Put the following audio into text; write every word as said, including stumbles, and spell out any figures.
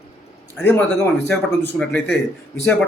అదే విధంగా మనం విశాఖపట్నం చూసుకున్నట్లయితే విశాఖపట్నం.